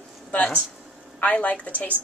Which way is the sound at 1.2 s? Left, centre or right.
Left.